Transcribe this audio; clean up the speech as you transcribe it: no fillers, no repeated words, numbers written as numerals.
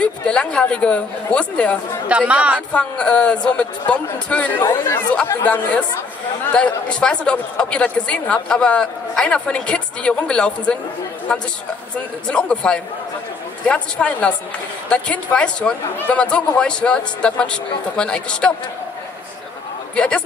Typ, der Langhaarige, wo ist denn der? Der hier am Anfang so mit Bombentönen so abgegangen ist. Da, ich weiß nicht, ob ihr das gesehen habt, aber einer von den Kids, die hier rumgelaufen sind, sind umgefallen. Der hat sich fallen lassen. Das Kind weiß schon, wenn man so ein Geräusch hört, dass man eigentlich stirbt. Wie alt ist